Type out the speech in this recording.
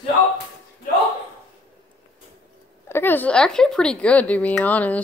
No! No! Okay, this is actually pretty good, to be honest.